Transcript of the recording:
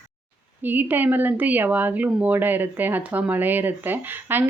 ಈ ಟೈಮಲ್ಲಂತೂ ಯಾವಾಗಲೂ ಮೋಡ ಇರುತ್ತೆ ಅಥವಾ ಮಳೆ ಇರುತ್ತೆ. ಹಂಗೆ.